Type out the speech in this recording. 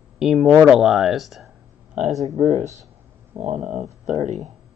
Immortalized. Isaac Bruce, 1 of 30.